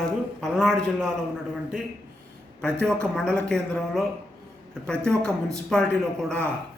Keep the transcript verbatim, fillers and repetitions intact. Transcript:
కాదు, పల్నాడు జిల్లాలో ఉన్నటువంటి ప్రతి ఒక్క మండల కేంద్రంలో, ప్రతి ఒక్క మున్సిపాలిటీలో కూడా.